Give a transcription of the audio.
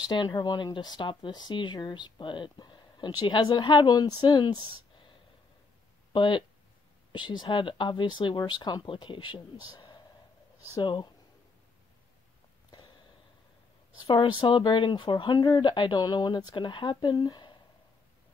Understand her wanting to stop the seizures, and she hasn't had one since, but she's had obviously worse complications. So, as far as celebrating 400, I don't know when it's going to happen.